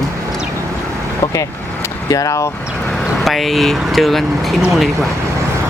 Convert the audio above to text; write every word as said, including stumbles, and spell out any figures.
โอเค เดี๋ยวเราไปเจอกันที่นู่นเลยดีกว่า